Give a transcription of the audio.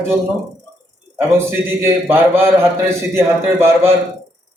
জন্য এবং স্মৃতিকে বারবার হাতড়ে, স্মৃতি হাতড়ে বারবার।